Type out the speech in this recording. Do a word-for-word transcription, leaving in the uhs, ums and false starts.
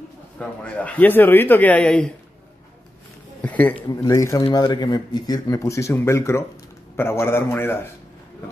Una moneda. ¿Y ese ruidito que hay ahí? Es que le dije a mi madre que me, hiciese, me pusiese un velcro para guardar monedas.